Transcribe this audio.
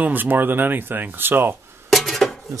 More than anything. So this